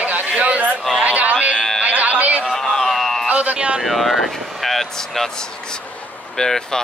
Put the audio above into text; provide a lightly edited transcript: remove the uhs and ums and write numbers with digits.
My dad made. Oh, the We are at Knott's Berry Farm.